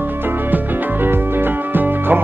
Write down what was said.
Come.